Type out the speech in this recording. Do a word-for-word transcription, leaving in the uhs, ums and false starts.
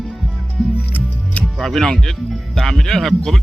ฝากพี่น้องติดตามไปเด้อครับกบ